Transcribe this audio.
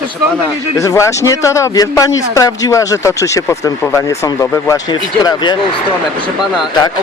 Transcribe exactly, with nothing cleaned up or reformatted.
Sądem, jeżeli Właśnie to robię. Pani sprawdziła, że toczy się postępowanie sądowe właśnie w sprawie. Idziemy w złą stronę, proszę pana. Tak.